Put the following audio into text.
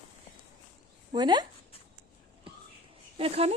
होइन? खानु।